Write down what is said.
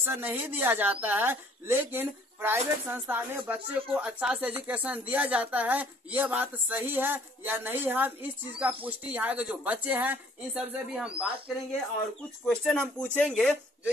नहीं दिया जाता है, लेकिन प्राइवेट संस्था में बच्चे को अच्छा से एजुकेशन दिया जाता है। ये बात सही है या नहीं, हम इस चीज का पुष्टि यहाँ के जो बच्चे हैं इन सबसे भी हम बात करेंगे और कुछ क्वेश्चन हम पूछेंगे जो।